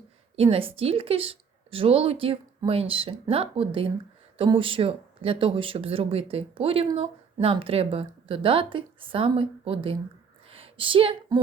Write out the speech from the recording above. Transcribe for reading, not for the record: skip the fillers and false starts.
І настільки ж жолудів менше на 1, тому що для того, щоб зробити порівну, нам треба додати саме 1. Ще